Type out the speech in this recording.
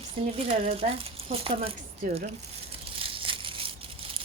Hepsini bir arada toplamak istiyorum.